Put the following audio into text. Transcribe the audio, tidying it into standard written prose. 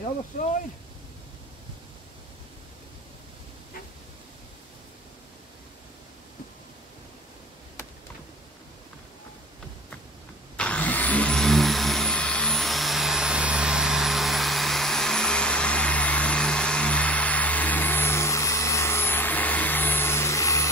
The other side.